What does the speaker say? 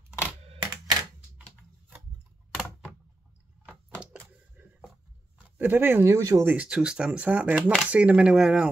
They're very unusual, these two stamps, aren't they? I've not seen them anywhere